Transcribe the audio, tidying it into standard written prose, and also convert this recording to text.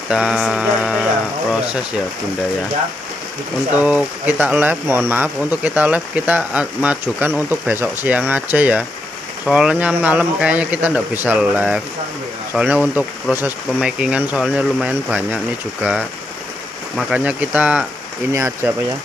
Kita proses ya Bunda ya. Untuk kita live, mohon maaf, untuk kita live kita majukan untuk besok siang aja ya. Soalnya malam kayaknya kita nggak bisa live. Soalnya untuk proses pemakingan soalnya lumayan banyak nih juga. Makanya kita ini aja Pak ya.